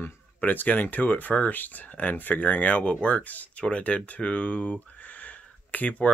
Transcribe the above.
But it's getting to it first and figuring out what works. That's what I did to keep where